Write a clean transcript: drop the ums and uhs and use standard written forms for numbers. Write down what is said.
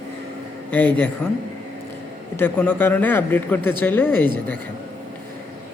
এই দেখুন, এটা কোনো কারণে আপডেট করতে চাইলে এই যে দেখেন।